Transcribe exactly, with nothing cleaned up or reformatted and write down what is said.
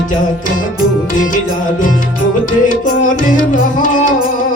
জাকা দুনিয়ার মধ্যে করে।